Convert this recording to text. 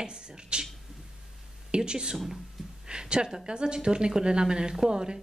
Esserci. Io ci sono. Certo, a casa ci torni con le lame nel cuore.